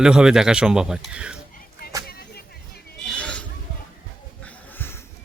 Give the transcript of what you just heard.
ভালোভাবে দেখা সম্ভব হয়।